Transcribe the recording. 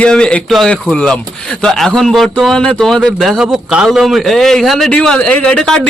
আমি একটু আগে খুললাম। তো এখন বর্তমানে তোমাদের দেখাবো কালদম। এইখানে ডিম আছে, এটা কার?